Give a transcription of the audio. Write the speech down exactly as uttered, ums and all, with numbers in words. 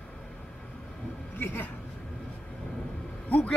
Yeah. Who got